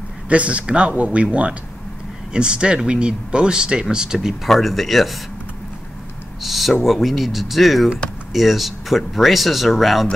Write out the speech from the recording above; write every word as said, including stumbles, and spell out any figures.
This is not what we want. Instead, we need both statements to be part of the if. So what we need to do is put braces around.